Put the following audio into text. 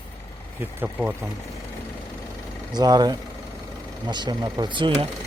Під капотом. Зараз машина працює.